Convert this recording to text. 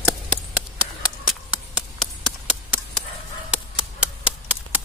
(no speech)